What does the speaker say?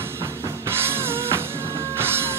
(no speech)